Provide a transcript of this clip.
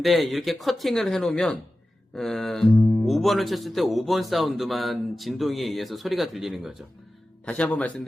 근데 이렇게 커팅을 해놓으면 5번을 쳤을 때 5번 사운드만 진동에 의해서 소리가 들리는 거죠. 다시 한번 말씀드리면.